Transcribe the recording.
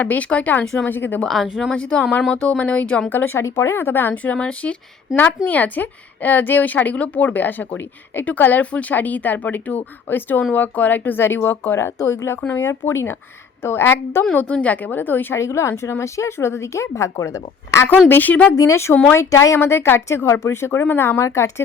আর বেশ কয়েকটা আনসুরা মাসিকে দেবো। আনসুরা মাসি তো আমার মতো মানে ওই জমকালো শাড়ি পরে না, তবে আনসুরা মাসির নাতনি আছে যে ওই শাড়িগুলো পরবে আশা করি। একটু কালারফুল শাড়ি, তারপর একটু ওই স্টোন ওয়ার্ক করা, একটু জারি ওয়ার্ক করা, তো ওইগুলো এখন আমি আর পরি না, তো একদম নতুন যাকে বলে, তো ওই শাড়িগুলো আনসুরা মাসি আর সুলতা দিকে ভাগ করে দেবো। এখন বেশিরভাগ দিনের সময়টাই আমাদের কাটছে ঘর পরিষ্কার করে, মানে আমার কাটছে।